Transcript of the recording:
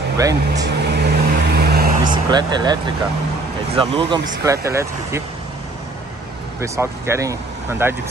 Rent. Bicicleta elétrica. Eles alugam bicicleta elétrica aqui. O pessoal que querem andar de